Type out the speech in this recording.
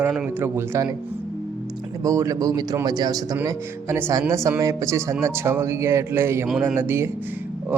કરવાનું મિત્રો ભૂલતા નહીં. એટલે બહુ મિત્રો મજા આવશે તમને. અને સાંજના સમયે પછી સાંજના 6 વાગી ગયા એટલે યમુના નદીએ.